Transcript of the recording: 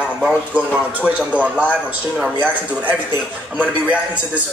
I'm going on Twitch, I'm going live, I'm streaming, I'm reacting, doing everything. I'm going to be reacting to this.